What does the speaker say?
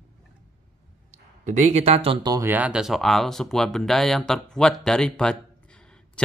Jadi kita contoh ya, ada soal sebuah benda yang terbuat dari baja.